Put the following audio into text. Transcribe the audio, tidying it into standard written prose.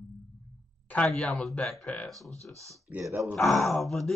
Kageyama's back pass was just... Yeah, that was... But